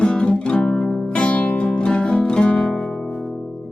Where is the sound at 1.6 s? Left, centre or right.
Left.